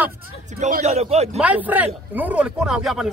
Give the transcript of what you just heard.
My friend, Nuru alikuwa anaongea hapa ni.